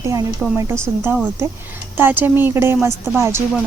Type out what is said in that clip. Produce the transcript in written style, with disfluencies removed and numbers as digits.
आणि टोमॅटोसुद्धा होते. त्याचे मी इकडे मस्त भाजी.